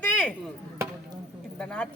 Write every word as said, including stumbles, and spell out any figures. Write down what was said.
இந்த நாட்டு.